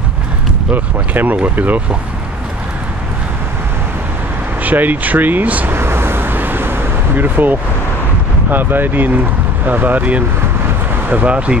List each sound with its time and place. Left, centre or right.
0.7 s speech: right
1.3 s speech: right
4.6 s speech: right
5.7 s vehicle: right
7.2 s speech: right
11.2 s speech: right